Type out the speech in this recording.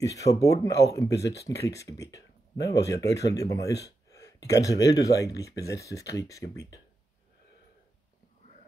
Ist verboten auch im besetzten Kriegsgebiet, ne, was ja Deutschland immer noch ist. Die ganze Welt ist eigentlich besetztes Kriegsgebiet.